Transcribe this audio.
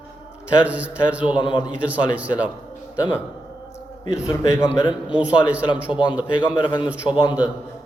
Terzi olanı vardı İdris Aleyhisselam. Değil mi? Bir sürü peygamberin, Musa Aleyhisselam çobandı. Peygamber Efendimiz çobandı.